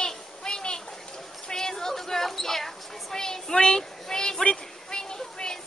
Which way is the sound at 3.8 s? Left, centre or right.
Centre.